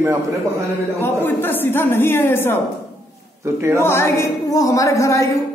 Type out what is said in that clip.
मैं अपने पखाने में जाऊंगा। बापू इतना सीधा नहीं है ये सब। तो टेढ़ा वो आएगी, वो हमारे घर आएगी।